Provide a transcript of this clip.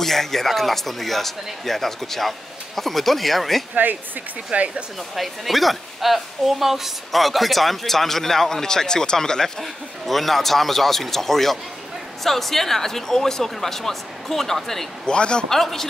Yeah, that can last on New Year's. Yeah, that's a good shout. I think we're done here, aren't we? Plates, 60 plates. That's enough plates, isn't it? Are we done? Almost. All right, quick time. Time's running out. I'm going to check, see what time we got left. We're running out of time as well, so we need to hurry up. So Sienna has been always talking about she wants corn dogs, isn't it? Why though? I don't think she